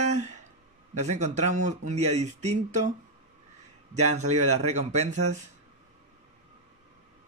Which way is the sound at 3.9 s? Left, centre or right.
Right.